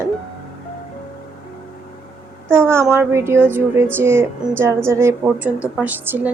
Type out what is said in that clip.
তো আমার ভিডিও জুড়ে যে যারা যারা এ পর্যন্ত পাশে ছিলেন।